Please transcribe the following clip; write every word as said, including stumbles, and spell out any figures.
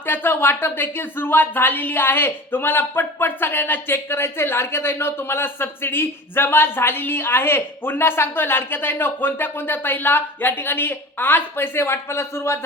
त्याचं वाटप देखील सुरुवात झालेली आहे. तुम्हाला पटपट सगळ्यांना चेक करायचंय. लाडक्या ताईंनो, तुम्हाला सबसिडी जमा झालेली आहे. पुन्हा सांगतोय लाडक्या ताईंनो, कोणत्या कोणत्या ताईला या ठिकाणी आज पैसे वाटपाला सुरुवात.